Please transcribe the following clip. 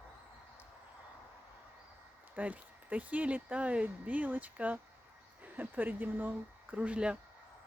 Птахи літають, білочка переді мною кружля.